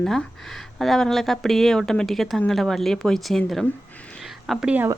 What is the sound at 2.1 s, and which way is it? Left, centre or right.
Speech, centre.